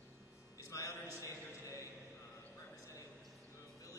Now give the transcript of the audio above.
It's my honor to stand here today representing the Mobility.